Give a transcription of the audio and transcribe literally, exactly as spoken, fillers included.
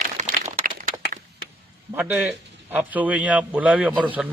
માટે આપ સૌએ અહીંયા બોલાવી અમારું સન્માન.